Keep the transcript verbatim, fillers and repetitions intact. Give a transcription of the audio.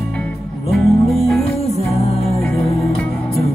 Lonely as I am.